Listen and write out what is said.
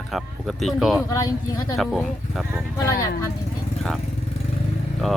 ครับ ปกติก็ คนที่อยู่กับเราจริงๆเขาจะ ครับผม รู้ ครับผม ว่าเราอยากทำจริง ครับ ก็